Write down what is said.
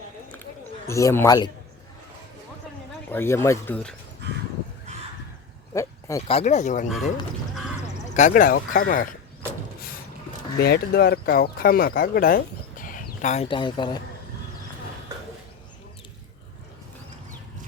ये मालिक और ये મજદૂર. કાગડા જોવાની છે, કાગડા ઓખામાં, બેટ દ્વારકા ઓખામાં કાગડા હે, ટાઈ ટાઈ કરે.